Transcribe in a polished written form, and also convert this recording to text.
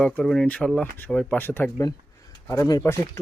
দোয়া করবেন ইনশাল্লাহ, সবাই পাশে থাকবেন। আর আমি এর পাশে একটু।